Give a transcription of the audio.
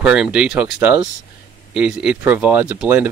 Aquarium Detox does is it provides a blend of